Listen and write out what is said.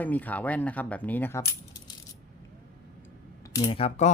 มีขาแว่นนะครับแบบนี้นะครับ นี่นะครับก็